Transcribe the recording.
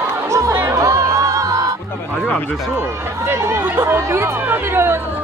아직 안 됐어. 미리 축하드려요.